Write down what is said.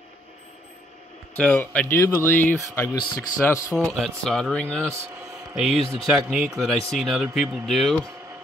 So I do believe I was successful at soldering this. I used the technique that I've seen other people do.